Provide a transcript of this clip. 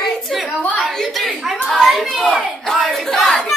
You 2? Are you 3? I'm Are you 4? Are you 5?